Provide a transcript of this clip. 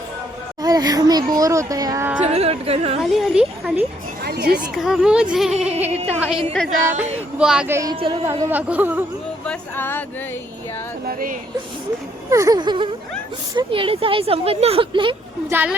अरे, मैं बोर होता यार. आली आली आली, जिसका मुझे था इंतजार वो आ गई. चलो, भागो भागो. वो बस आ गई, आ रे. येडेच आहे, संपत नाही आपले जालना.